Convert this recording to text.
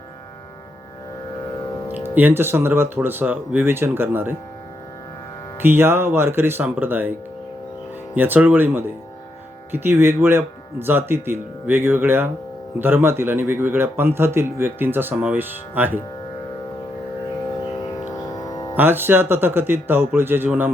यांच्या संदर्भात थोडंसं विवेचन करणार आहे की या वारकरी सांप्रदायिक या चळवळीमध्ये किती वेगवेगळ्या जातीतील, वेगवेगळ्या धर्मातील आणि वेगवेगळ्या पंथातील व्यक्तींचा समावेश आहे. आजच्या तथाकथित धावपळीच्या जीवनामध्ये.